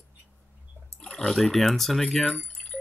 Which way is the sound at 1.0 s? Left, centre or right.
Centre.